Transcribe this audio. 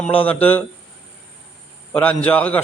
നമ്മൾ എന്നിട്ട് ഒരു 5-6.